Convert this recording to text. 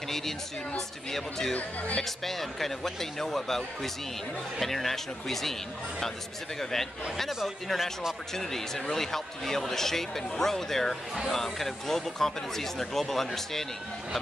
Canadian students to be able to expand kind of what they know about cuisine and international cuisine, the specific event, and about international opportunities, and really help to be able to shape and grow their kind of global competencies and their global understanding.